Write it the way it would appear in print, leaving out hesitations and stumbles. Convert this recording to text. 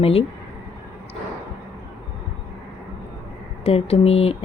तर तुम्ही.